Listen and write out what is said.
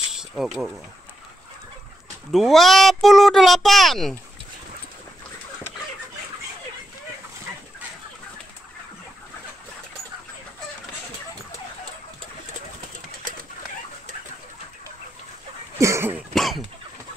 Oh. 28.